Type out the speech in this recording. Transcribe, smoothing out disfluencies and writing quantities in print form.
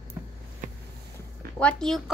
What you